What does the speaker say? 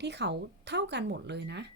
ที่เขาเท่ากันหมดเลยนะ